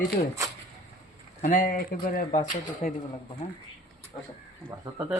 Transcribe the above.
এইটোৱে মানে একেবাৰে বাছত উঠাই দিব লাগিব, হা। বাছত তাতে।